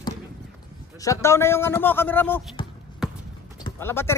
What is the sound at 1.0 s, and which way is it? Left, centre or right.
A man's voice, centre.